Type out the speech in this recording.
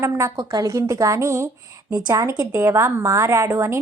నాకు కలిగింది కానీ నిజానికి దేవా మారాడు అని.